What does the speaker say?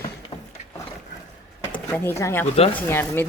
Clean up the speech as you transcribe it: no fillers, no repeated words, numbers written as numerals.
Ben heyecan yaptığım için yardım.